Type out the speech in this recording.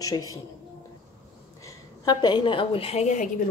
شايفين. هبدأ هنا أول حاجة هجيب.